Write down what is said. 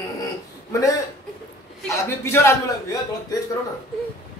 मैंने आदमी पीछे वाला आदमी बोला, भैया थोड़ा तेज करो ना।